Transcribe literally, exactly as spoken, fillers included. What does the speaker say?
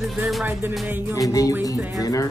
Dessert right then and there. You don't And then you eat dinner.